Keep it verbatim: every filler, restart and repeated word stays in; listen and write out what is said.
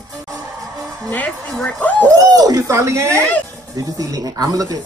Nasty break. Ooh, you saw Leanne? Did you see Leanne? I'm looking.